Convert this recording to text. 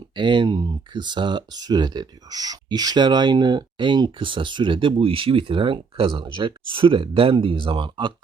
En kısa sürede diyor. İşler aynı, en kısa sürede bu işi bitiren kazanacak. Süre dendiği zaman